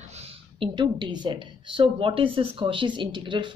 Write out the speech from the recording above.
into dz. So what is this Cauchy's integral?